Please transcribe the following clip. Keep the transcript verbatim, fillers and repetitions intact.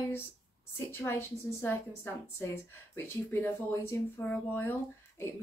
Those situations and circumstances which you've been avoiding for a while, it